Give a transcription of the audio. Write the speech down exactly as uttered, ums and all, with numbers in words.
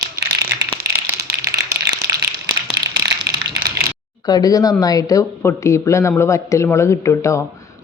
കടുക് നന്നായിട്ട് പൊട്ടിയപ്പോൾ നമ്മൾ വറ്റൽ മുളക് ഇട്ടു കേട്ടോ.